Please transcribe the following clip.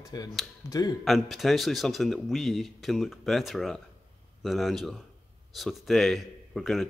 To do. And potentially something that we can look better at than Angelo. So today we're going to